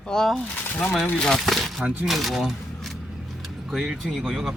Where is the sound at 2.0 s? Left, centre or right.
Centre.